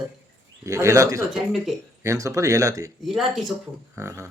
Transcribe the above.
ಏಲಾತಿ ಸೊಪ್ಪು. ಸಣ್ಣಕ್ಕೆ. ಏನು ಸೊಪ್ಪು ಅದು? ಏಲಾತಿ? ಇಲಾತಿ ಸೊಪ್ಪು. ಹಾಂ ಹಾಂ.